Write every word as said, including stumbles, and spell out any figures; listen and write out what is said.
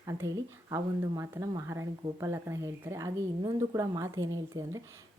ಅಂತ ಹೇಳಿ ಆ ಒಂದು ಮಾತನ್ನು ಮಹಾರಾಣಿ ಗೋಪಾಲಕ್ಕನ ಹೇಳ್ತಾರೆ. ಹಾಗೆ ಇನ್ನೊಂದು ಕೂಡ ಮಾತು ಏನು ಹೇಳ್ತಾರೆ ಅಂದರೆ.